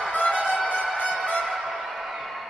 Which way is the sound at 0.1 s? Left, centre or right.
Left.